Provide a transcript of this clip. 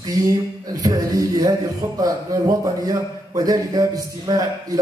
التقييم الفعلي لهذه الخطة الوطنية، وذلك باستماع إلى.